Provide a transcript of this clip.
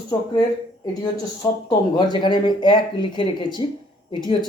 চক্রের এটি হচ্ছে সপ্তম ঘর, যেখানে আমি 1 লিখে রেখেছি, এটি হচ্ছে।